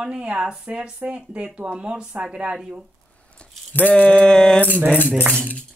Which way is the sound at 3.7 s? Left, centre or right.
Left.